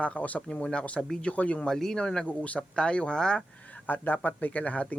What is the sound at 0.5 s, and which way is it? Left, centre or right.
Speech, left.